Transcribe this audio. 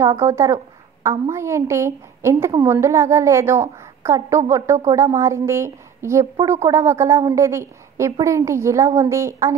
Shock అవుతారు. అమ్మ ఏంటి ఇంతకు ముందులాగా లేదు, కట్టు బొట్టు కూడా మారింది, ఎప్పుడు కూడా ఒకలా ఉండేది, ఇప్పుడేంటి ఇలా ఉంది అని.